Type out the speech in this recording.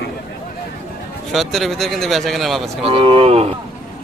70-এর ভিতরে কিন্তু বেচা কেনার মাপ আজকে বাজারে।